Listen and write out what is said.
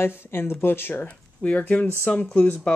And the Butcher. We are given some clues about